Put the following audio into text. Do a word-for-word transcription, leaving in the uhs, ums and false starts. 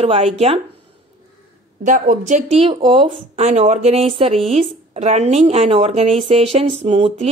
വായിക്കാം. The objective of an organizer is running an organization smoothly.